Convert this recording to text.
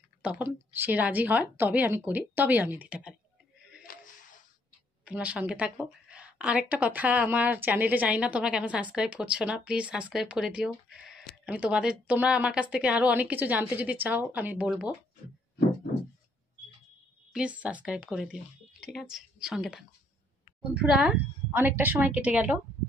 তখন সে রাজি হয়, তবেই আমি করি, তবেই আমি দিতে পারি। তোমরা সঙ্গে থাকো। আরেকটা কথা, আমার চ্যানেলে যাই না তোমরা কেন সাবস্ক্রাইব করছো না, প্লিজ সাবস্ক্রাইব করে দিও। আমি তোমরা আমার কাছ থেকে আরও অনেক কিছু জানতে যদি চাও আমি বলবো, প্লিজ সাবস্ক্রাইব করে দিও, ঠিক আছে? সঙ্গে থাকো। বন্ধুরা, অনেকটা সময় কেটে গেল।